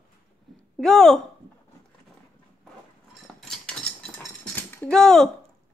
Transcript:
Go! Go!